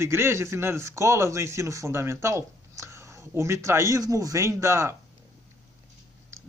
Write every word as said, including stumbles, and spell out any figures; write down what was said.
Igrejas e nas escolas do ensino fundamental? O mitraísmo vem da